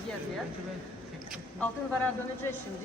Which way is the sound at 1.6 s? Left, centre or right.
Centre.